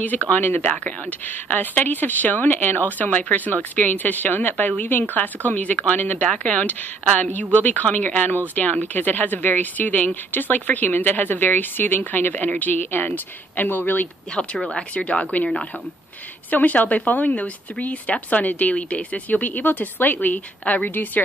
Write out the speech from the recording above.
Music on in the background. Studies have shown, and also my personal experience has shown, that by leaving classical music on in the background, you will be calming your animals down because it has a very soothing, just like for humans, it has a very soothing kind of energy and will really help to relax your dog when you're not home. So Michelle, by following those three steps on a daily basis, you'll be able to slightly reduce your